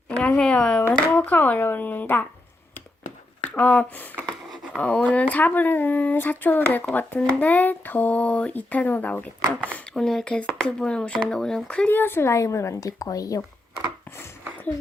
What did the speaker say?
안녕하세요, 여러분. 행복한 월요일입니다. 오늘 4분 4초 될 것 같은데 더 2탄으로 나오겠죠? 오늘 게스트분을 모셨는데 오늘 클리어 슬라임을 만들 거예요.